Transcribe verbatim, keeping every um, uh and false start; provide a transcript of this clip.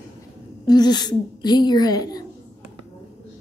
You just hit your head.